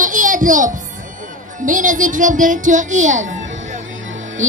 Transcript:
Eardrops. Mimi nazi drop direct to your ears.